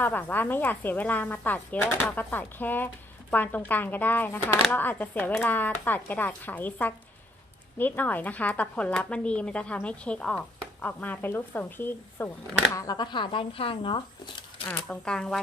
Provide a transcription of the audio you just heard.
เราแบบว่าไม่อยากเสียเวลามาตัดเยอะ เราก็ตัดแค่วางตรงกลางก็ได้นะคะ เราอาจจะเสียเวลาตัดกระดาษไขสัก นิดหน่อยนะคะ แต่ผลลัพธ์มันดีมันจะทำให้เค้กออกมาเป็นรูปทรงที่สวยนะคะ เราก็ทาด้านข้างเนาะ ตรงกลางไว้